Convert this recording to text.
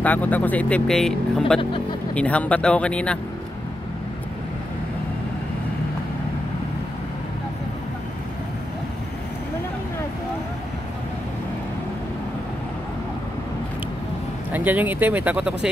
Takot ako sa itim kay hambat, hinahambat ako kanina. Malaking aso. Andyan yung itim eh, takot ako sa